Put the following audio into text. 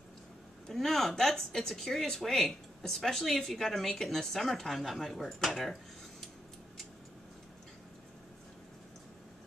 But no, it's a curious way, especially if you got to make it in the summertime, that might work better.